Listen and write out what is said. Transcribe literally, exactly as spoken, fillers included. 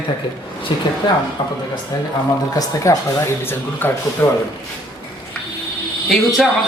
থাকে, সেক্ষেত্রে আপনাদের কাছ থেকে আমাদের কাছ থেকে আপনারা এই ডিজাইনগুলো কালেক্ট করতে পারবেন। এই হচ্ছে আমাদের।